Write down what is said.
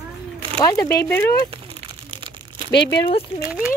Want the Baby Ruth? Baby Ruth Mini?